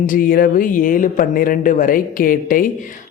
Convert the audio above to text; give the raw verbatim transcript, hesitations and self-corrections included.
இன்று இரவு ஏழு பன்னிரண்டு வரை கேட்டை.